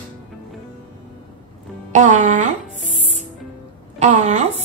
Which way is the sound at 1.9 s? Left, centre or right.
Right.